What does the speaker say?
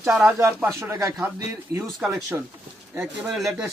4500 টাকায় খাদ্যের huge collection, একেবারে লেটেস্ট।